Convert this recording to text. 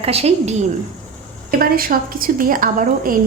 সেই ডিম। এবারে সব কিছু দিয়ে আবারও এই